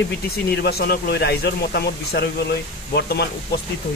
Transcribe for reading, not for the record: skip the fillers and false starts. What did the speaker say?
BTC নিৰ্বাচনক লৈ ৰাইজৰ মতামত বিচাৰিবলৈ বৰ্তমান উপস্থিত।